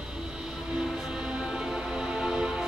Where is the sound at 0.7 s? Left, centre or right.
Centre.